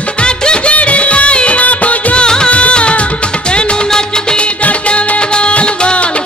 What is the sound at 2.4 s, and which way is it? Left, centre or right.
Music, left.